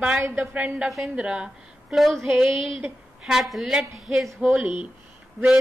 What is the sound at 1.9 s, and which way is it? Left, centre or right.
A woman's voice, centre.